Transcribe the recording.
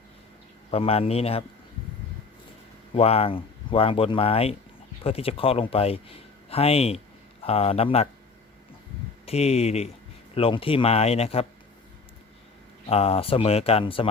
ประมาณนี้นะครับ วางบนไม้เพื่อที่จะเคาะลงไปให้ น้ำหนัก ที่ ลงที่ไม้นะครับ เสมอกันสม่